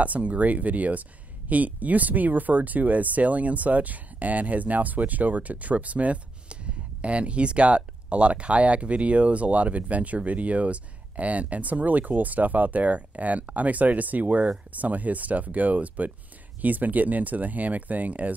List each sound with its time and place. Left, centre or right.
0.0 s speech: right